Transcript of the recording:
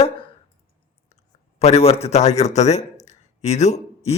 ಪರಿವರ್ತಿತ ಆಗಿರ್ತದೆ. ಇದು ಈ.